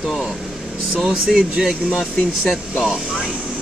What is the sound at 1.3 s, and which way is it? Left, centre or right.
Speech, centre.